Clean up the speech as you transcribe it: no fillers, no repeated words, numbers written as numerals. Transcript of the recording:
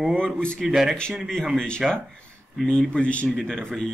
और उसकी डायरेक्शन भी हमेशा मीन पोजीशन की तरफ ही।